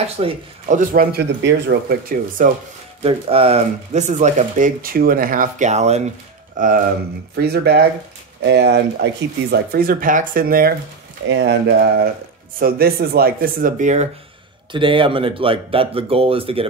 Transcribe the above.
Actually, I'll just run through the beers real quick too. So there, this is like a big 2.5 gallon freezer bag, and I keep these like freezer packs in there. And so this is a beer. Today I'm gonna like that. The goal is to get a